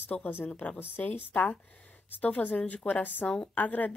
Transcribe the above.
Estou fazendo pra vocês, tá? Estou fazendo de coração, agradeço.